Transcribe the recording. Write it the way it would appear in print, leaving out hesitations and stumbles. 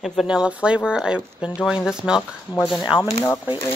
In vanilla flavor. I've been enjoying this milk more than almond milk lately.